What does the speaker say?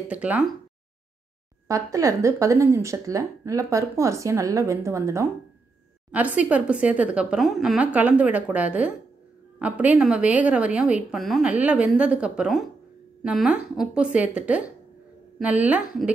சேர்த்துக்கலாம். 10லேருந்து 15 நிமிஷத்தில் நல்லா பருப்பும் அரிசியும் நல்லா வெந்து வந்துடும். அரிசி பருப்பு சேர்த்ததுக்கப்புறம் நம்ம கலந்து விடக்கூடாது. அப்படியே நம்ம வேகிற வரையும் வெயிட் பண்ணணும். நல்லா வெந்ததுக்கப்புறம் நம்ம உப்பு சேர்த்துட்டு நல்லா இப்படி.